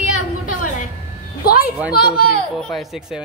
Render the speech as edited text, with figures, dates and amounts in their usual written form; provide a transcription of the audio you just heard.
ये अंगूठा बड़ा है। 1 2 3 4 5 6 7।